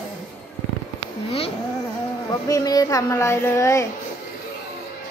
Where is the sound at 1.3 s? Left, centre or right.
Left.